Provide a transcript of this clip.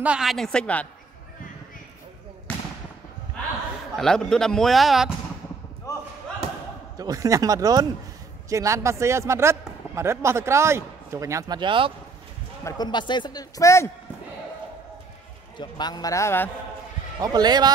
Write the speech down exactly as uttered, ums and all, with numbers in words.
ណាអាចនឹងសិចបាទឥឡូវបន្ទុកដប់មួយហើយបាទចូលញ៉ាំមាត់រុនជាងឡានប៉ាសេស្មាត់រិទ្ធមាត់រិទ្ធបោះទៅក្រោយចូលកញ្ញាស្មាត់យកមាត់គុណប៉ាសេឆ្វេងជាប់បាំងបាត់ហើយបាទអូប៉ាឡេបាទ។